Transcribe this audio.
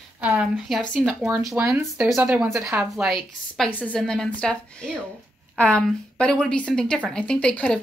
Yeah, I've seen the orange ones. There's other ones that have like spices in them and stuff. Ew. But it would be something different. I think they could have